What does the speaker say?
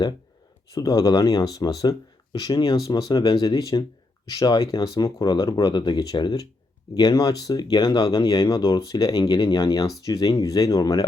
Su dalgalarının yansıması ışığın yansımasına benzediği için ışığa ait yansıma kuralları burada da geçerlidir. Gelme açısı gelen dalganın yayılma doğrultusu ile engelin yani yansıtıcı yüzeyin yüzey normali.